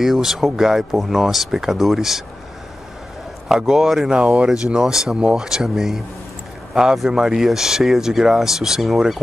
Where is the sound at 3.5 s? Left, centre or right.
Centre.